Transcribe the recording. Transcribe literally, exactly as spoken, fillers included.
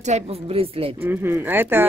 Type of bracelet. Мгм. А это.